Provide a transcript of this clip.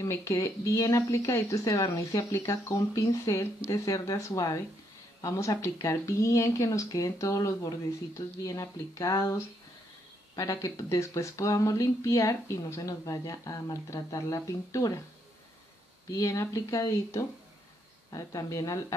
Que me quede bien aplicadito. Este barniz se aplica con pincel de cerda suave. Vamos a aplicar bien, que nos queden todos los bordecitos bien aplicados para que después podamos limpiar y no se nos vaya a maltratar la pintura. Bien aplicadito. También.